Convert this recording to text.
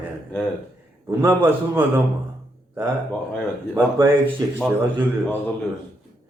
Yani. Evet. Bunlar basılmadı ama. Daha Evet. matbaaya gidecek işte, hazırlıyoruz. Hazırlıyoruz.